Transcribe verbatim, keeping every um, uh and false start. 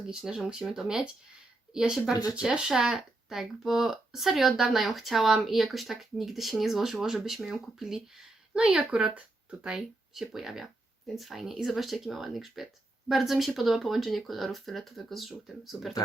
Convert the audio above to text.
Logiczne, że musimy to mieć. Ja się bardzo cieszę, tak, bo serio od dawna ją chciałam i jakoś tak nigdy się nie złożyło, żebyśmy ją kupili. No i akurat tutaj się pojawia, więc fajnie. I zobaczcie, jaki ma ładny grzbiet. Bardzo mi się podoba połączenie kolorów fioletowego z żółtym. Super to.